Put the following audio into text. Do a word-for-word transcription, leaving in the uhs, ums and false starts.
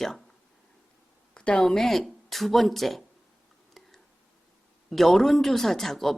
그 다음에 두 번째, 여론조사 작업.